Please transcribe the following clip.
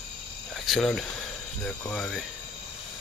Axelot, nu kommer vi.